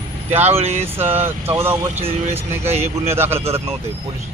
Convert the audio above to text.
त्यावेळेस 14 ऑगस्टच्या वेळेस नाही का हे गुन्हे दाखल करत नव्हते पोलीस.